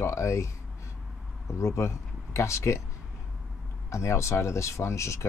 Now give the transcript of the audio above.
Got a rubber gasket, and the outside of this flange just